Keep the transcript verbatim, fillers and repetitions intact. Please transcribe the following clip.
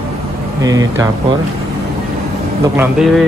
Ini dapur. Untuk nanti.